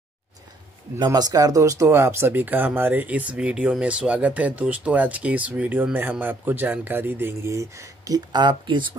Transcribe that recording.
नमस्कार दोस्तों, आप सभी का हमारे इस वीडियो में स्वागत है। दोस्तों, आज के इस वीडियो में हम आपको जानकारी देंगे कि आप किस